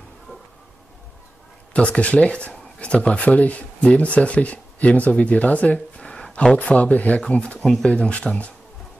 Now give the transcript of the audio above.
Das Geschlecht ist dabei völlig nebensächlich, ebenso wie die Rasse, Hautfarbe, Herkunft und Bildungsstand.